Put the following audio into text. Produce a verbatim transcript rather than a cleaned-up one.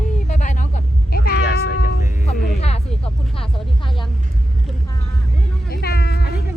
Bye bye น้องก่อน บ๊ายบาย ยาสวยจังเลย ขอบคุณค่ะสิขอบคุณค่ะ สวัสดีค่ะยังขอบคุณค่ะอุ๊ยน้อง บ๊ายบาย อันนี้